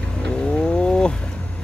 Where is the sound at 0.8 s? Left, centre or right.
Centre.